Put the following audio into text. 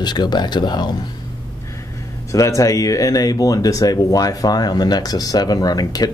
Just go back to the home. So that's how you enable and disable Wi-Fi on the Nexus 7 running